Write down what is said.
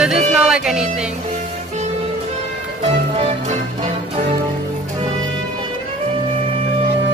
Doesn't smell like anything.